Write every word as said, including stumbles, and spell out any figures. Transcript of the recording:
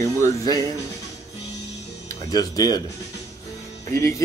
Was in. I just did. P D K.